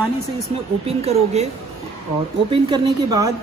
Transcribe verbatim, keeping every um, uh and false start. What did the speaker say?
आसानी से इसमें ओपन करोगे और ओपन करने के बाद।